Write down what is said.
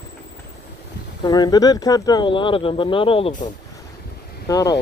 I mean, they did cut down a lot of them, but not all of them. Not all.